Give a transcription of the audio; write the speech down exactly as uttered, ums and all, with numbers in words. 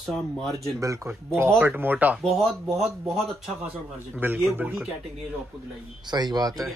Margin, बिल्कुल, बहुत profit मोटा, बहुत बहुत बहुत अच्छा खासा मार्जिन। ये वही बिल्कुल बिल्कुल कैटेगरी है जो आपको दिलाएगी, ठीक सही बात है। है।